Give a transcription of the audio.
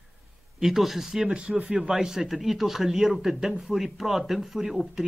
U het ons geseën met soveel wysheid en U het ons geleer om te dink voor jy praat, dink voor jy optree.